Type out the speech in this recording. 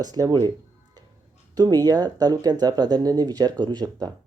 असल्यामुळे तुम्ही या तालुक्यांचा प्राधान्याने विचार करू शकता.